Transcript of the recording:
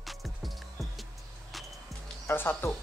L1.